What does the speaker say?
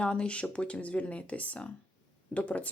Щоб потім звільнитися, допрацювати.